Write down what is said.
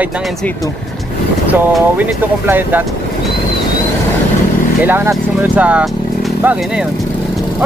Ng NC2. So, we need to comply with that. Kailangan natin sumunod sa bagay na yun.